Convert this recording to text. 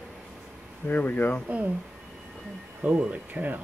There we go. Oh. Holy cow.